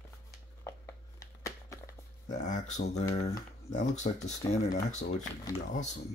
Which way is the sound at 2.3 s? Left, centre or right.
Left.